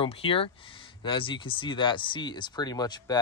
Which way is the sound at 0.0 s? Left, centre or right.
Centre.